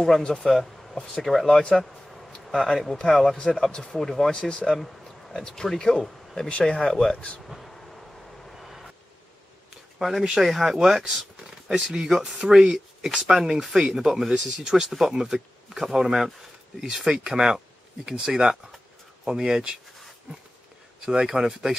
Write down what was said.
Runs off a cigarette lighter, and it will power, like I said, up to 4 devices. It's pretty cool. Let me show you how it works. Right, let me show you how it works. Basically, you've got 3 expanding feet in the bottom of this. As you twist the bottom of the cupholder mount, these feet come out. You can see that on the edge. So they